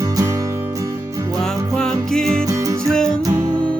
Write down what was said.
ว่าความคิดถึง